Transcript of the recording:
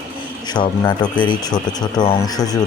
সব নাটকেরই ছোট ছোট অংশ জুড়ে।